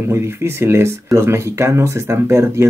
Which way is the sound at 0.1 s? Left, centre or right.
Right.